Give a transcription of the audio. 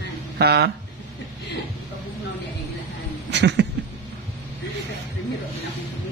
Ha? Pabugnaw niya ang ilahan. Primero na.